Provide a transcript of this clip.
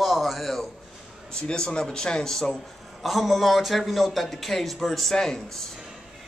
All hell. See, this will never change, so I hum along to every note that the caged bird sings.